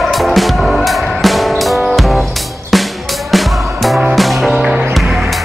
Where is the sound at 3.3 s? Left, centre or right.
Centre.